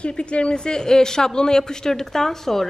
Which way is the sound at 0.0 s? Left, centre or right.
Left.